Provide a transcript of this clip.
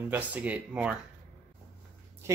Investigate more. Okay,